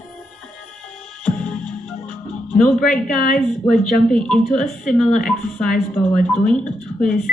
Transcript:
No break, guys. We're jumping into a similar exercise, but we're doing a twist.